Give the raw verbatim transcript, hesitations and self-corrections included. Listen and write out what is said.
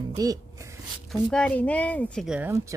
분갈이는 지금 좀.